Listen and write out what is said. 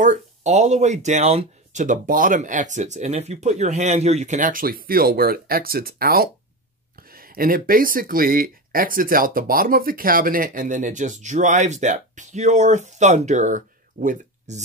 All the way down to the bottom exits. And if you put your hand here, you can actually feel where it exits out. And it basically exits out the bottom of the cabinet, and then it just drives that pure thunder with